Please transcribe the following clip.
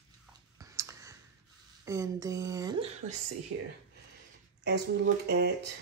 And then, let's see here. As we look at